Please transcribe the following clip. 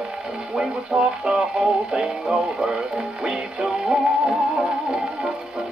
We would talk the whole thing over, we two.